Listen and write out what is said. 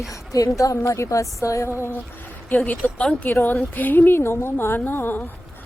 뱀도 한 마리 봤어요. 여기 뚝방길은 뱀이 너무 많아.